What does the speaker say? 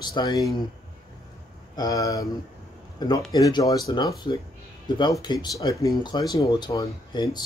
Staying not energized enough. The valve keeps opening and closing all the time, hence